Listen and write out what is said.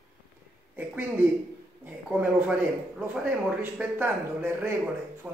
E quindi come lo faremo? Lo faremo rispettando le regole.